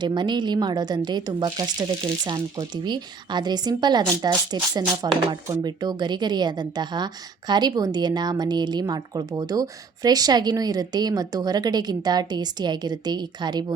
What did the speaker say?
ಮನೆಯಲ್ಲಿ ಮಾಡೋದಂದರೆ ತುಂಬ ಕಷ್ಟದ ಕೆಲಸ ಅನ್ಕೋತೀವಿ. ಆದರೆ ಸಿಂಪಲ್ ಆದಂಥ ಸ್ಟೆಪ್ಸನ್ನು ಫಾಲೋ ಮಾಡ್ಕೊಂಡ್ಬಿಟ್ಟು ಗರಿಗರಿಯಾದಂತಹ ಖಾರಿ ಬೂಂದಿಯನ್ನು ಮನೆಯಲ್ಲಿ ಮಾಡ್ಕೊಳ್ಬೋದು. ಫ್ರೆಶ್ ಆಗಿಯೂ ಇರುತ್ತೆ ಮತ್ತು ಹೊರಗಡೆಗಿಂತ ಟೇಸ್ಟಿಯಾಗಿರುತ್ತೆ ಈ ಖಾರಿ ಬೂಂದಿ.